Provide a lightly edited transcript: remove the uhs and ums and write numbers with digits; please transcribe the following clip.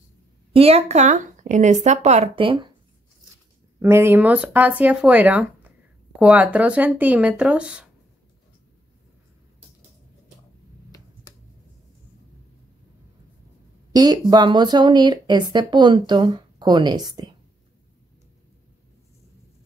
Y acá, en esta parte, medimos hacia afuera 4 centímetros. Y vamos a unir este punto con este.